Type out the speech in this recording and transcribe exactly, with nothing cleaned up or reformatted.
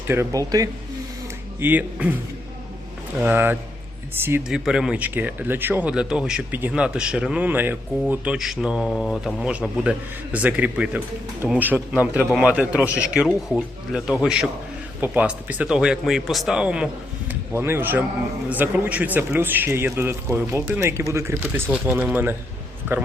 Чотири болти і е, ці дві перемички. Для чого? Для того, щоб підігнати ширину, на яку точно там можна буде закріпити. Тому що нам треба мати трошечки руху для того, щоб попасти. Після того, як ми її поставимо, вони вже м, закручуються, плюс ще є додаткові болти, на які будуть кріпитися. От вони в мене в кармані.